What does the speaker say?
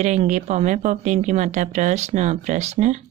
रहेंगे। प में पपदीन की मात्रा प्रश्न प्रश्न।